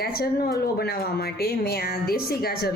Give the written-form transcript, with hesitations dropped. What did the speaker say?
ગાજરનો હલવો બનાવવા માટે મેં આ દેશી ગાજર.